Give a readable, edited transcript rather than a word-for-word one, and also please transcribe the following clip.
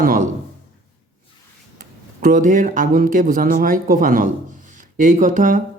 ক্রোধের আগুনকে বোঝানো হয় কোপানল। এই কথা।